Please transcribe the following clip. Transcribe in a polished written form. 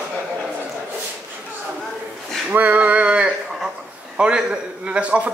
Wait, wait, wait, wait. Hold it. Let's offer.